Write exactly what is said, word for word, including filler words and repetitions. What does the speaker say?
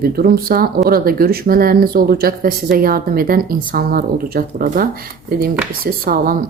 Bir durumsa orada görüşmeleriniz olacak ve size yardım eden insanlar olacak burada. Dediğim gibi siz sağlam.